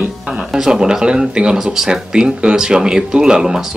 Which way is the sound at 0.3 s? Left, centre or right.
Centre.